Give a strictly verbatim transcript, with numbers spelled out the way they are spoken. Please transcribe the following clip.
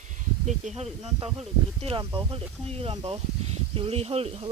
Đi chỉ họ lựa non tao họ lựa cứ tiêu làm bảo họ lựa không như làm bảo nhiều li họ lựa họ.